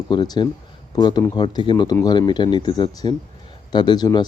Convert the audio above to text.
করেছেন, পুরাতন ঘর থেকে নতুন ঘরে মিটার নিতে যাচ্ছেন, তাদের জন্য।